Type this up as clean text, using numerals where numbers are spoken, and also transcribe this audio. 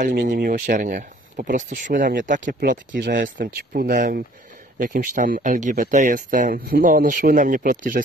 Mnie niemiłosiernie. Po prostu szły na mnie takie plotki, że jestem ćpunem, jakimś tam LGBT jestem. No szły na mnie plotki, że